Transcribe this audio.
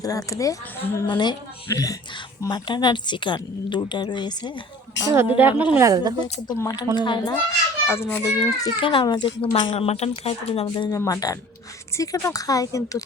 রাত্রে মানে মাটন আর চিকেন দুটা রয়েছে। দুটো একরকম লাগে দেখো। কিন্তু মাটন খায় না, তার জন্য ওদের জন্য চিকেন। আমরা যে কিন্তু মাটন খাই, তার জন্য আমাদের জন্য মাটন। চিকেনও খায় কিন্তু।